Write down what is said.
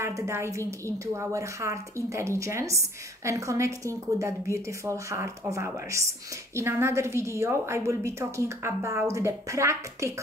Diving into our heart intelligence and connecting with that beautiful heart of ours. In another video, I will be talking about the practical